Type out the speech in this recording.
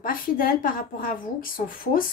Pas fidèles par rapport à vous, qui sont fausses.